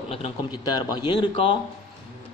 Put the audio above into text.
នៅក្នុងកុំព្យូទ័ររបស់យើងឬក៏។